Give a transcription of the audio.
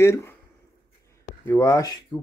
Eu acho que o